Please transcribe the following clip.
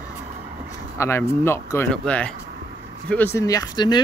And I'm not going up there. If it was in the afternoon,